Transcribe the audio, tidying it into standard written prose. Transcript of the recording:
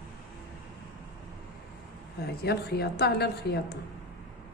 ها هي الخياطة على الخياطة.